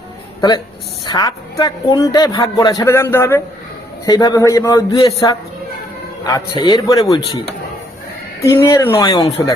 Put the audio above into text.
তাহলে 7টা কোনটায় ভাগ করা সেটা জানতে হবে, সেইভাবে হয়ে যাবে 2-এর 7। আচ্ছা, এরপরে বলছি 3-এর 9 অংশ। দেখো।